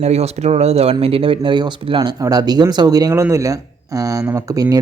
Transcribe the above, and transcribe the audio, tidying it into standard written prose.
Veterinary ഹോസ്പിറ്റലുള്ളത് ഗവൺമെൻറ്റിൻ്റെ veterinary ഹോസ്പിറ്റലാണ്. അവിടെ അധികം സൗകര്യങ്ങളൊന്നുമില്ല. നമുക്ക് പിന്നീട്.